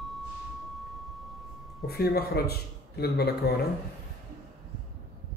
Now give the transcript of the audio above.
وفي مخرج للبلكونة.